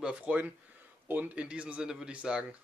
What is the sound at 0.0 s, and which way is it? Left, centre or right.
Speech, centre.